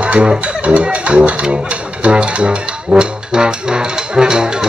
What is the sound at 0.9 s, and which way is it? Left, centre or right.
Speech, right.